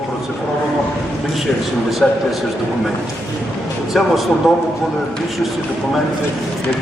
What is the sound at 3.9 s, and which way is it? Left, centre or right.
Speech, centre.